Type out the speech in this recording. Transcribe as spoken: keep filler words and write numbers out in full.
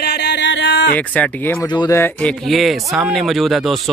एक सेट ये मौजूद है, एक ये सामने मौजूद है दोस्तों।